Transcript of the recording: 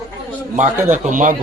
মাকে দেখো, মা।